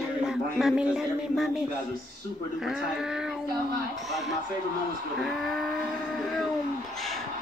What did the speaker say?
Mommy love me, mommy. You guys were super duper tight. So much. Like my favorite moments were the.